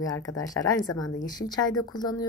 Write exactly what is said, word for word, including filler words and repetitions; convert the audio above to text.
Arkadaşlar. Aynı zamanda yeşil çay da kullanıyorum.